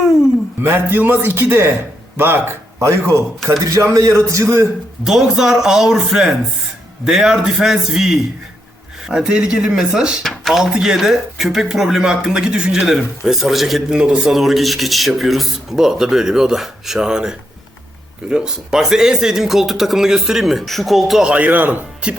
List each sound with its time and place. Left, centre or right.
0.6 s a man's voice: right
5.0 s speech: centre
10.2 s speech: centre
10.6 s speech: centre
13.9 s speech: centre
14.3 s speech: centre
21.2 s speech: right